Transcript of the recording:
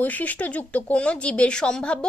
বৈশিষ্ট্যযুক্ত কোনো জীবের সম্ভাব্য।